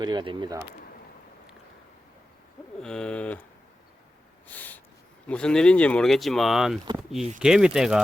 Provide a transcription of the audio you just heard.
거리가 됩니다. 무슨 일인지 모르겠지만 이 개미떼가.